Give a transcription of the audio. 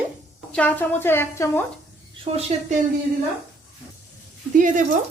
চা চামচের 1 চামচ সর্ষের তেল দিয়ে দিলাম। দিয়ে দেব।